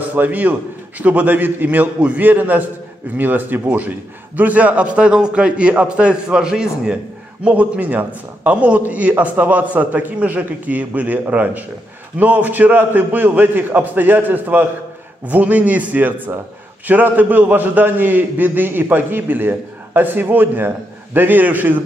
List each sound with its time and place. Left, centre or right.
0.1 s a man's voice: right; by 7.0 s centre
7.4 s a man's voice: right